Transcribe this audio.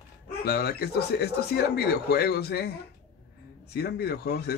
La verdad que estos sí eran videojuegos, Sí eran videojuegos.